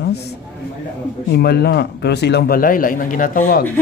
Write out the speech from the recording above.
Himala. Pero sa ilang balay, lain ang ginatawag.